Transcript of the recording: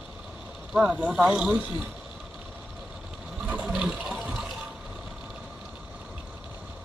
Diyan na tayo, guys, eh.